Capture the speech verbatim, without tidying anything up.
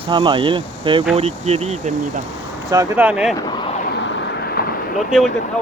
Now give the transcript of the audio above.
사 마일 백오리길이 됩니다. 자, 그 다음에 롯데월드 타워.